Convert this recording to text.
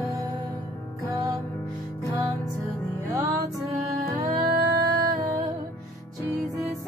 Come, come to the altar. Jesus.